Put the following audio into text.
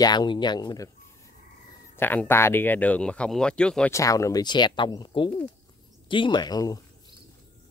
Tra nguyên nhân mới được. Chắc anh ta đi ra đường mà không ngó trước ngó sau rồi bị xe tông cú chí mạng luôn.